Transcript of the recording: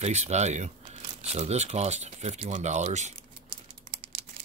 Face value. So this cost $51.